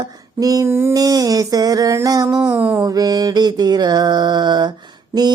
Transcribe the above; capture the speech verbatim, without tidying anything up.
నిన్నే శరణము వేడితిరా. నీ.